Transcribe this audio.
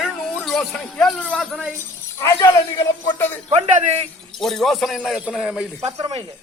700 யோசனை. 700 வாசனை. அகல நிகழம் கொண்டது. கொண்டது. ஒரு யோசனை என்ன எத்தனை மைல்? 10 மைல்.